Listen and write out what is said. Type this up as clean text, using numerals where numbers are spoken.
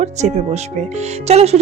চেপে বসবে। চলো শুরু।